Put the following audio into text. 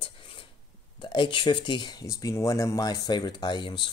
The H50 has been one of my favorite IEMs.